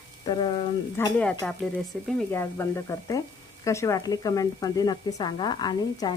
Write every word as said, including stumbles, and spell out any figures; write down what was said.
तर झाली आता आपली रेसिपी. मी गॅस बंद करते. कशी वाटली कमेंटमध्ये नक्की सांगा आणि चॅनल.